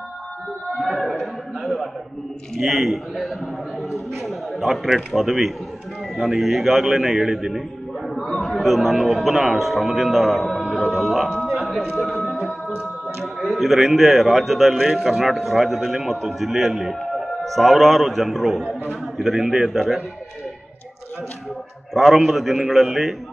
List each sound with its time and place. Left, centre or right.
0.8 s a man's voice: centre
21.9 s a man's voice: centre